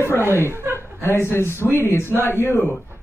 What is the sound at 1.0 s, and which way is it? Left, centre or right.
A man's voice, left.